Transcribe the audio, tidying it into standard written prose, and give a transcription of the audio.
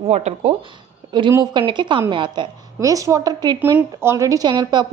Water को remove करने के काम में आता है। Waste water treatment already channel पे।